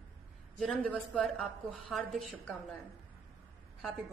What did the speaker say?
जन्म दिवस पर आपको हार्दिक शुभकामनाएं। हैप्पी।